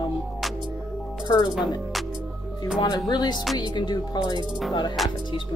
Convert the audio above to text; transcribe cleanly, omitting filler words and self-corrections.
Per lemon. If you want it really sweet, you can do probably about a half a teaspoon.